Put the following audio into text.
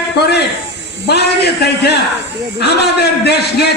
করে বাইরে থেকে আমাদের দেশ নিয়ে।